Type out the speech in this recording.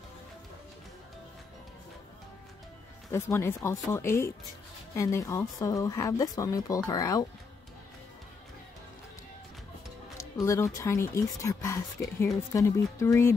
This one is also $8, and they also have this one. Let me pull her out. Little tiny Easter basket here is going to be $3.